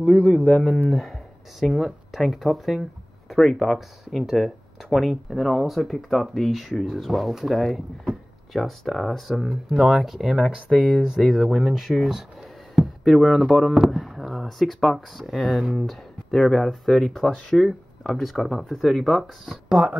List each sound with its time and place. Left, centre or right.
0.0 s a man's voice: right
0.8 s speech: centre
12.1 s a sound: centre
13.8 s speech: centre
19.5 s speech: centre